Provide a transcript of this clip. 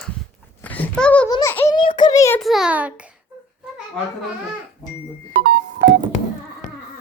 Baba, bunu en yukarıya tak. Arkadan tak. Onu da.